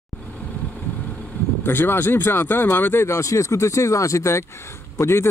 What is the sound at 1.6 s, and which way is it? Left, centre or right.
Speech, left.